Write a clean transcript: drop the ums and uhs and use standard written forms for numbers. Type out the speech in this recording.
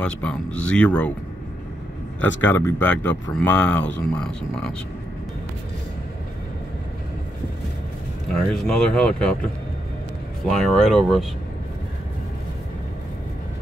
Westbound. Zero. That's got to be backed up for miles and miles and miles. All right, here's another helicopter flying right over us.